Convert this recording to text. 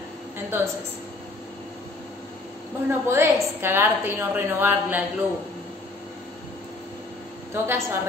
Entonces, vos no podés cagarte y no renovarle al club. En todo caso,